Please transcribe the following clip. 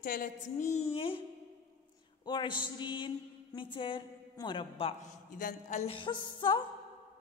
320 متر مربع. إذا الحصة.